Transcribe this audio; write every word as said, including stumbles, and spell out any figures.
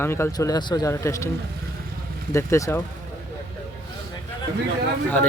আগামীকাল চলে আসো যারা টেস্টিং দেখতে চাও। আর।